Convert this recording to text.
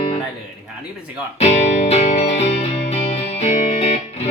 มาได้เลยนะครับอันนี้เป็นเสียงก่อน